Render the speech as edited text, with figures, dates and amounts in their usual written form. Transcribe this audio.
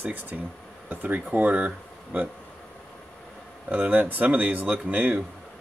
16, a 3/4, but other than that, some of these look new.